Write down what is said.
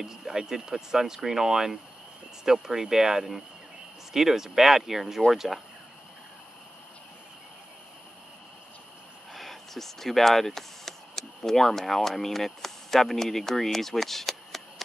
I did put sunscreen on. It's still pretty bad, and mosquitoes are bad here in Georgia. It's just too bad it's warm out. I mean, it's 70 degrees, which